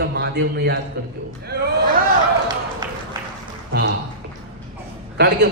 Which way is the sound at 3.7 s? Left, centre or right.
Right.